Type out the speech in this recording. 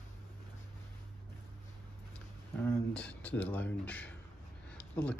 And to the lounge. Lovely.